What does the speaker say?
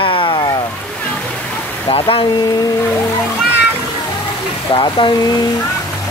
Tatán. Tatán.